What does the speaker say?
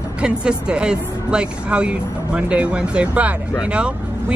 Consistent. It's like how you Monday, Wednesday, Friday, you know?